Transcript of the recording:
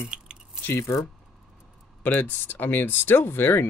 Cheaper. But it's, I mean, it's still very